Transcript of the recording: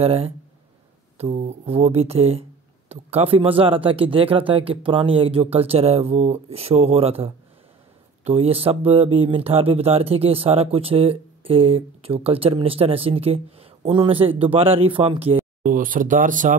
हैं तो वो भी थे। तो काफ़ी मज़ा आ रहा था कि देख रहा था कि पुरानी एक जो कल्चर है वो शो हो रहा था। तो ये सब अभी मिंठार भी बता रहे थे कि सारा कुछ जो कल्चर मिनिस्टर हैं सिंध के, उन्होंने से दोबारा रिफॉर्म किया। तो सरदार साहब।